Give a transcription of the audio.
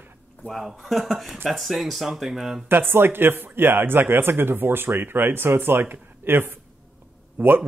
Wow. That's saying something, man. That's like if, yeah, exactly. That's like the divorce rate, right? So it's like if what